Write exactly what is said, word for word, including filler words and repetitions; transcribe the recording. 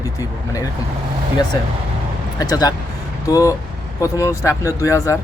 দিতে হইব, মানে এরকম, ঠিক আছে? আচ্ছা যাক, তো প্রথম অবস্থায় আপনার দুই হাজার।